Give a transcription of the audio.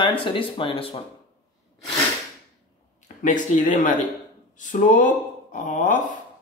Answer is -1. Next இதே மாதிரி slope of.